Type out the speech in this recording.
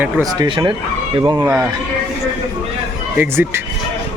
Metro স্টেশনের এবং exit.